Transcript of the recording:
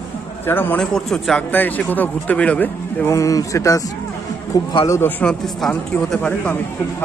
যারা মনে করছো চাকদায় এসে কোথাও ঘুরতে বেরোবে এবং সেটা খুব ভালো দর্শনার্থী স্থান কি হতে পারে, তো আমি খুব